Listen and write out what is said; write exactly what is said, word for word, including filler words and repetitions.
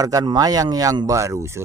Mayang yang baru.